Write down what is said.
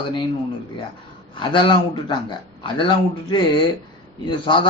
சாதனைன்னு ஒன்று இருக்கு இல்லையா, அதெல்லாம் விட்டுட்டாங்க. அதெல்லாம் விட்டுட்டு இந்த சாதாரண.